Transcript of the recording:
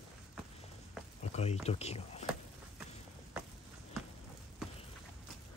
赤い時が。